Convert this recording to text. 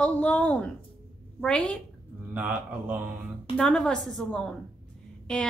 Alone, right? Not alone. None of us is alone.